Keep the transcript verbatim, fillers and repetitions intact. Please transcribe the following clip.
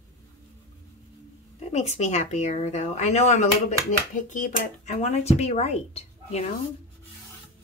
That makes me happier, though. I know I'm a little bit nitpicky, but I want it to be right, you know?